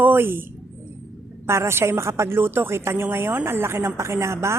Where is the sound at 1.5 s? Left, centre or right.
Right.